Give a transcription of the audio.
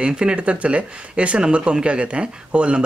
Infinity तक चले, ऐसे नंबर को हम क्या कहते हैं, होल नंबर।